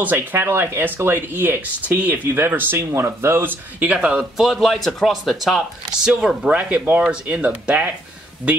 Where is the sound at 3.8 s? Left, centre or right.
Centre.